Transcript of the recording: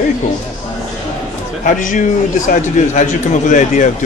Very cool. How did you decide to do this? How did you come up with the idea of